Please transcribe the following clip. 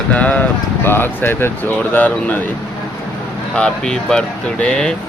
Box అయితే జోర్దార్ ఉన్నది. Happy birthday.